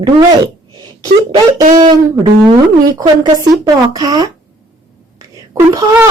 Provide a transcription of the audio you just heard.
ด้วย คิดได้เองหรือมีคนกระซิบบอกคะ คุณพ่อ